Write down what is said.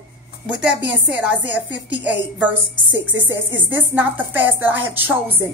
With that being said, Isaiah 58 verse 6, it says, is this not the fast that I have chosen?